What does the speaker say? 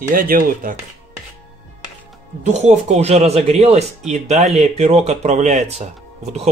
Я делаю так. Духовка уже разогрелась, и далее пирог отправляется в духовку.